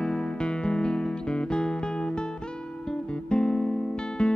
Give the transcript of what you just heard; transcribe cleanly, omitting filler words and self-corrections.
(no speech)